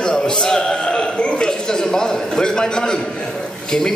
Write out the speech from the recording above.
Those. It just doesn't bother me. Where's my money? Give me.